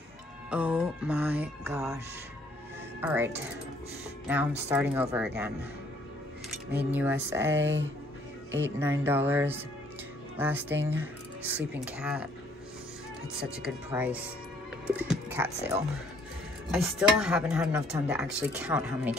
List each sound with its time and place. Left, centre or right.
0.5 s speech: centre
3.0 s speech: centre
6.7 s speech: centre
7.6 s speech: right
8.7 s speech: centre
13.3 s speech: centre